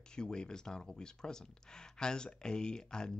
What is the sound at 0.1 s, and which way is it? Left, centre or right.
Speech, centre.